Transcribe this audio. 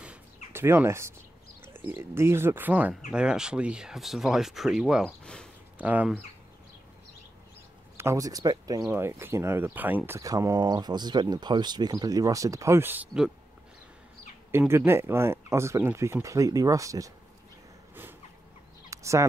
To be honest, these look fine. They actually have survived pretty well. I was expecting, like, you know, the paint to come off. I was expecting the posts to be completely rusted. The posts look in good nick. Like, I was expecting them to be completely rusted. Sadly,